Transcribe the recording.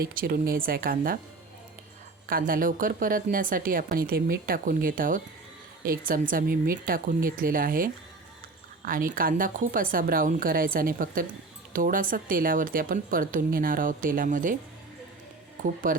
चिरून घ्यायचा आहे कांदा. कांदा लवकर परतण्यासाठी आपण इथे मीठ टाकून घेत आहोत. 1 चमचा मी मीठ टाकून घेतलेला आहे. आणि कांदा खूप असा ब्राऊन करायचा नाही, फक्त थोडासा तेलावरती आपण परतून घेणार आहोत. तेलामध्ये खूप.